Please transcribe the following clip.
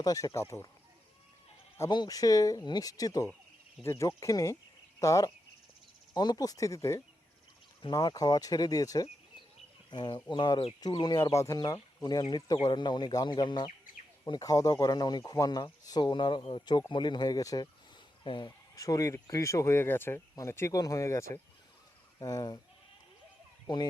সে কাতর এবং সে নিশ্চিত যে যক্ষিণী তার অনুপস্থিতিতে না খাওয়া ছেড়ে দিয়েছে। ওনার চুল উনি আর বাঁধেন না, উনি আর নৃত্য করেন না, উনি গান গান না, উনি খাওয়া দাওয়া করেন না, উনি ঘুমান না। সো ওনার চোখ মলিন হয়ে গেছে, শরীর কৃশ হয়ে গেছে, মানে চিকন হয়ে গেছে। উনি।